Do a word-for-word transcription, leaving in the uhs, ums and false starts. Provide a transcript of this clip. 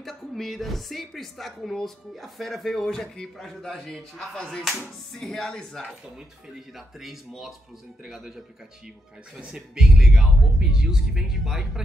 Muita comida, sempre está conosco e a fera veio hoje aqui para ajudar a gente a fazer isso se realizar. Eu tô muito feliz de dar três motos pros entregadores de aplicativo, cara. Isso vai ser bem legal. Vou pedir os que vêm de bike pra